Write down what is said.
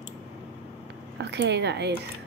Okay, guys.